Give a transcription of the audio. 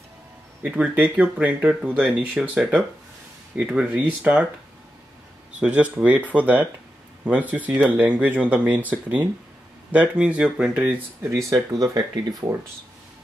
It will take your printer to the initial setup. It will restart. So just wait for that. Once you see the language on the main screen, that means your printer is reset to the factory defaults.